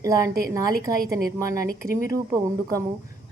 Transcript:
లాంటి నాళికాయుత నిర్మాణాన్ని క్రిమిరూప ఉండుకము.